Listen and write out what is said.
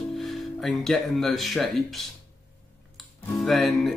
And getting those shapes, then